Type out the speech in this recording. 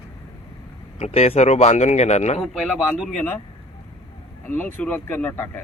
ते सर्व बांधून घेणार ना? हो, पहिला बांधून घेणार आणि मग सुरुवात करणार टाकायला.